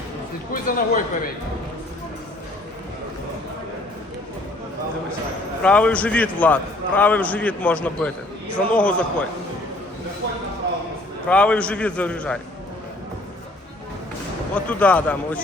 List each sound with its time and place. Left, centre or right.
0.5 s speech: left
5.6 s a man's voice: centre
11.3 s a man's voice: centre
14.5 s a man's voice: centre